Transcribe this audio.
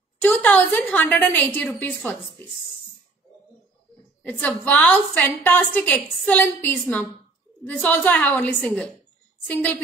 2180 rupees for this piece. It's a wow, fantastic, excellent piece, ma'am. This also I have only single. Single.